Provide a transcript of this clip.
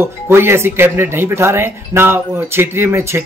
कोई ऐसी कैबिनेट नहीं बिठा रहे हैं, ना क्षेत्रीय में।